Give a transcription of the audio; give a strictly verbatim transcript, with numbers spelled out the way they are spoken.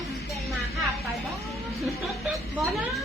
มาค่ะไปบ่ บ่นะ